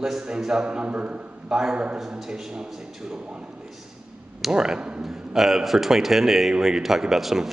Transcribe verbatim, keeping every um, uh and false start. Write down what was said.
Listings outnumbered by representation, I would say two to one at least. All right. Uh, for twenty ten, uh, when you're talking about some of the